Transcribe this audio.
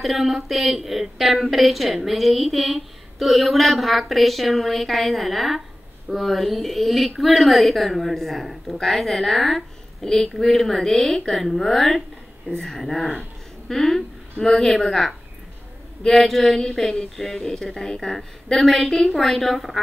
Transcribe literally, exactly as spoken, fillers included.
मात्र मग ते टेम्परेचर म्हणजे इथे तो एवढा भाग प्रेशरमुळे काय झाला? लिक्विडमध्ये कन्वर्ट झाला. तो काय झाला? लिक्विडमध्ये कन्वर्ट झाला. मग हे बघा, ग्रॅज्युअली पेनिट्रेट याच्यात आहे का? The melting point of.